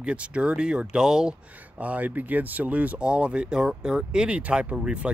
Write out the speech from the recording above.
Gets dirty or dull, it begins to lose all of it, or any type of reflectivity.